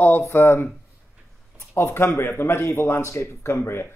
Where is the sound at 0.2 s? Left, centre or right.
Left.